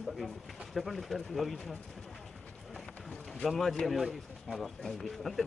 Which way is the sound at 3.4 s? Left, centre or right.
Centre.